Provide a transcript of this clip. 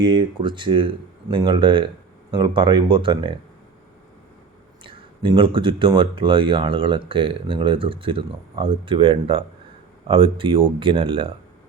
കുറിച്ച് നിങ്ങൾ പറയുമ്പോൾ തന്നെ നിങ്ങൾക്ക് ചുറ്റുമായിട്ടുള്ള ഈ ആളുകളൊക്കെ നിങ്ങളെ എതിർത്തിരുന്നു. ആ വ്യക്തി വേണ്ട, ആ വ്യക്തി യോഗ്യനല്ല.